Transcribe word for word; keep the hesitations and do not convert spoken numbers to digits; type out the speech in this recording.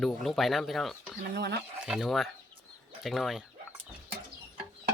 ดูกลงไปน้ำพี่น้อง ให้มันนัวเนาะ ให้นัว จักหน่อย